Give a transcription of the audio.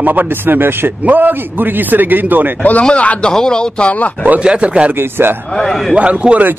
Maba dhisna meeshe, ma ogi gurigiisana geyn doone. Odamada cadda howla u taalla. Oo tiyaatarka Hargeysa waxaan ku wareej.